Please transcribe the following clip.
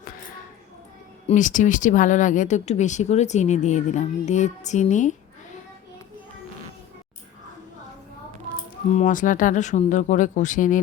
মিষ্টি মিষ্টি ভালো লাগে, তো একটু বেশি করে চিনি দিয়ে দিলাম। দিয়ে চিনি মশলাটা আরও সুন্দর করে কষিয়ে নিলাম।